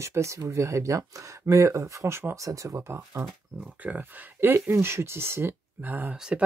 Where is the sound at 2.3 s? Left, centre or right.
Right.